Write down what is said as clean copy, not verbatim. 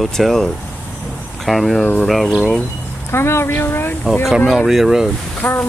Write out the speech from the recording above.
Hotel at Carmel Road. Carmel Rio Road? Oh, Rio Carmel Rio Road.